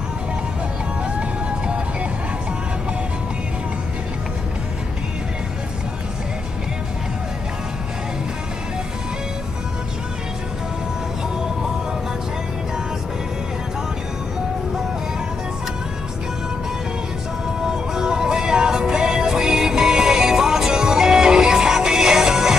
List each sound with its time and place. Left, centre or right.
17.6 s music: centre